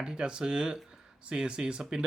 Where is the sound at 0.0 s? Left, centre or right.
Centre.